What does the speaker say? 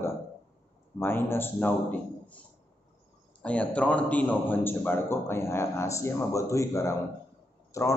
Minus 9 T. અહીંયા 3 ટીનો ઘન છે બાળકો, અહીંયા હાંસિયામાં બધુંય કરાવું. 3.